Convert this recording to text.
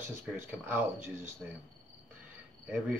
Spirits come out in Jesus' name. Every